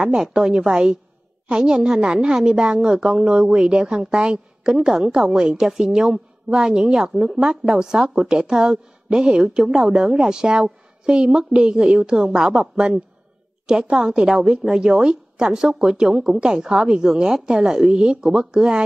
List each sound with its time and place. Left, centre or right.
0.1 s a woman's voice: centre